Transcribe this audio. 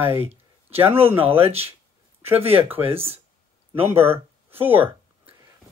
My general knowledge trivia quiz number 4.